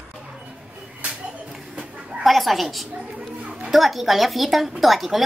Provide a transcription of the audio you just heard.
Olha só, gente. Tô aqui com a minha fita, tô aqui com o meu